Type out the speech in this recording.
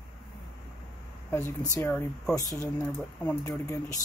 As you can see, I already posted in there, but I want to do it again just